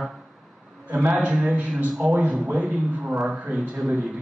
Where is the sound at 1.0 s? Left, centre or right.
Centre.